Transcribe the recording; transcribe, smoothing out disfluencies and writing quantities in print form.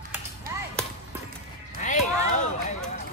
Hay.